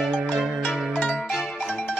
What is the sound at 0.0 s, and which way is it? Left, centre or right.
Music, centre.